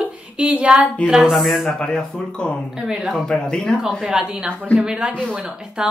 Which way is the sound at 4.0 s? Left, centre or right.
Centre.